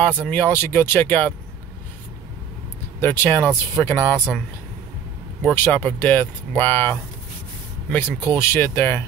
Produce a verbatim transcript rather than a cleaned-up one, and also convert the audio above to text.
Awesome. Y'all should go check out their channel. It's freaking awesome. Workshop of Death. Wow. Make some cool shit there.